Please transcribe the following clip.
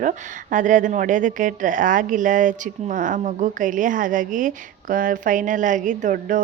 ಆದರೆ ಅದನ್ನು ಒಡೆಯೋದಕ್ಕೆ ಆಗಿಲ್ಲ ಚಿಕ್ಕ ಮಗು ಕೈಲಿ. ಹಾಗಾಗಿ ಫೈನಲ್ ಆಗಿ ದೊಡ್ಡ.